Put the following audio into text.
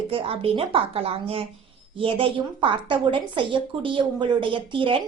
அப்படின்னு பார்க்கலாங்க. எதையும் பார்த்தவுடன் செய்யக்கூடிய உங்களுடைய திறன்.